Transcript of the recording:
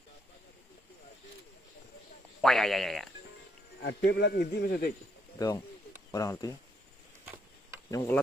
Wah ya ya ya ya. Ade pelat ngendi Mas Odik? Dong, kurang ngerti. Yang.